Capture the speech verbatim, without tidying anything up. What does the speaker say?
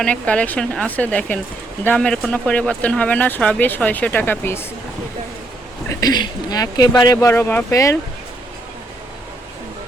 অনেক কালেকশন আছে দেখেন, দামের কোনো পরিবর্তন হবে না, সবই ছয়শো টাকা পিস, একেবারে বড় মাপের।